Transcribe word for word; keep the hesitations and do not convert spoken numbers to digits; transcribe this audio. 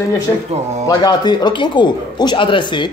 Všem plakáty. Rokinku, už adresy.